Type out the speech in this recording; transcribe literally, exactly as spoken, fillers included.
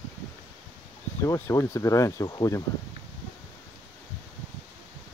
Все, сегодня собираемся, уходим.